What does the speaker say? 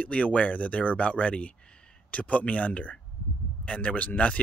Aware that they were about ready to put me under, and there was nothing.